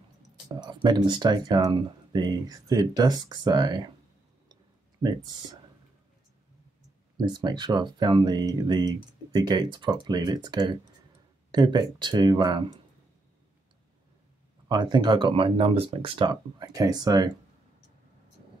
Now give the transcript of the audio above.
I've made a mistake on the third disc, so let's make sure I've found the gates properly. Let's go back to I think I got my numbers mixed up. Okay, so